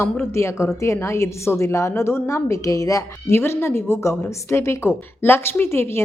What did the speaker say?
ಸಮೃದ್ಧಿಯ ಕೊರತೆಯನ್ನ ಎದುರಿಸೋದಿಲ್ಲ ಅನ್ನೋದು ನಂಬಿಕೆ ಇದೆ. ಇವರನ್ನ ನೀವು ಗೌರವಿಸಲೇಬೇಕು. ಲಕ್ಷ್ಮೀ ದೇವಿಯ.